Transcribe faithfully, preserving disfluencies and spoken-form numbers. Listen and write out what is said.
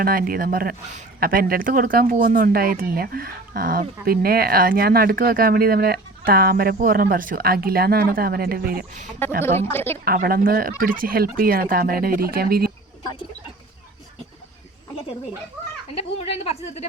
Anti എന്നും പറഞ്ഞു. അപ്പോൾ എന്റെ അടുത്ത് കൊടുക്കാൻ പൂവൊന്നും ഉണ്ടായിട്ടില്ല. പിന്നെ ഞാൻ നടുക്ക് വെക്കാൻ വേണ്ടി നമ്മുടെ താമരപ്പൂ ഒരെണ്ണം പറിച്ചു. അഖില എന്നാണ് താമരേന്റെ പേര്. അപ്പം അവളൊന്ന് പിടിച്ച് ഹെൽപ്പ് ചെയ്യാണ് താമരേനെ വിരിയിക്കാൻ. വിരി എന്റെ പൂ മുഴുവൻ പറിച്ചു തീർത്തിട്ട്.